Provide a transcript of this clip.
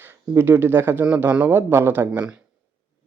ভিডিওটি দেখার জন্য ধন্যবাদ, ভালো থাকবেন।